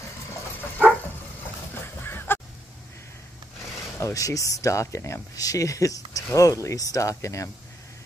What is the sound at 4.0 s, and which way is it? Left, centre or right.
Speech, left.